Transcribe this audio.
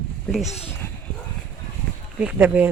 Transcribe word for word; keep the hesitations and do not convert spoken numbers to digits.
Please, click the bell.